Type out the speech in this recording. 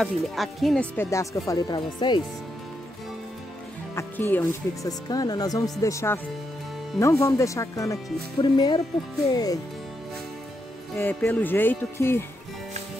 Maravilha. Aqui nesse pedaço que eu falei pra vocês, aqui onde fica essas canas, nós vamos deixar, não vamos deixar a cana aqui. Primeiro porque pelo jeito que